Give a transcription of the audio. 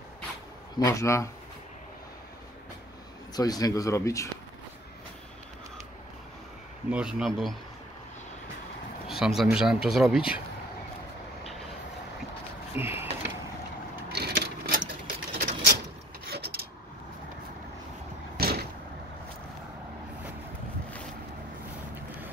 Można coś z niego zrobić. Można, bo sam zamierzałem to zrobić.